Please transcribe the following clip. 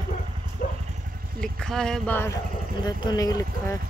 लिखा है बाहर, अंदर तो नहीं लिखा है।